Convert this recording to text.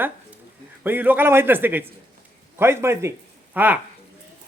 पण ही लोकांना माहीत नसते काहीच, काहीच माहीत नाही. हां.